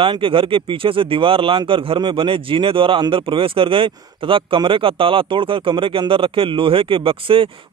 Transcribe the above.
के घर के पीछे से दीवार लांघकर घर में बने जीने द्वारा अंदर प्रवेश कर गए तथा कमरे का ताला तोड़कर कमरे के अंदर रखे लोहे के बक्से।